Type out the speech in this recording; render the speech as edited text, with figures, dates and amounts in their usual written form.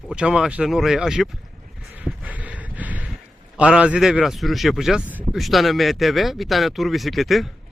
O çam ağaçlarını oraya aşıp arazide biraz sürüş yapacağız. 3 tane MTB, bir tane tur bisikleti.